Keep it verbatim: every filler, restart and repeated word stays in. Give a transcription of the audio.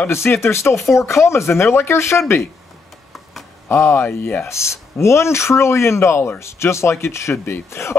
To see if there's still four commas in there like there should be. Ah, yes. One trillion dollars, just like it should be.